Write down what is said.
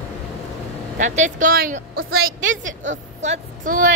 That is going like this. Let's do.